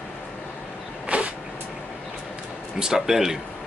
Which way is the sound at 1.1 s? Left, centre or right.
Right.